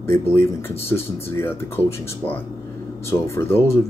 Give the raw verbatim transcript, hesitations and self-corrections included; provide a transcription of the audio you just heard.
They believe in consistency at the coaching spot. So for those of